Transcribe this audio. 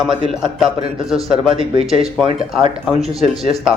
हंगामातील आत्तापर्यंतचं सर्वाधिक 42.8 अंश सेल्सिअस.